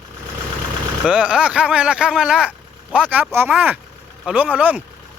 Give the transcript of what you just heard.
เออ ค้างไว้ละ ค้างไว้ละ พอกลับออกมา เอาลง เอาลง